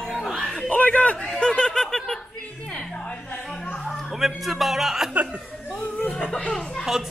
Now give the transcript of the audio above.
Oh my god！我们吃饱了，好吃。